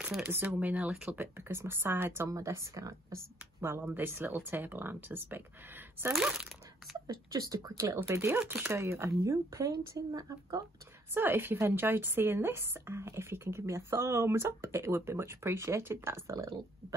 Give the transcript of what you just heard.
zoom in a little bit because my sides on my desk aren't as well, on this little table aren't as big. So yeah, so just a quick little video to show you a new painting that I've got. So if you've enjoyed seeing this, if you can give me a thumbs up, it would be much appreciated. That's the little